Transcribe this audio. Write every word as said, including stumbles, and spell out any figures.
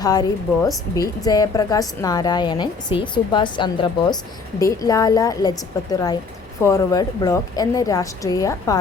Bihari Bose, B Jayaprakash Narayanan, C Subhash Chandrabose, D Lala Lajpat Rai. Forward Bloc എന്ന രാഷ്ട്രീയ.